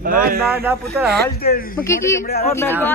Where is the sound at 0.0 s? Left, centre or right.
Right.